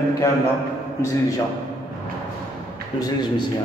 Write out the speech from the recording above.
كاملة مزلجه، مزلج مزيان.